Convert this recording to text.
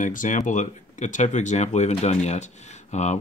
A type of example we haven't done yet.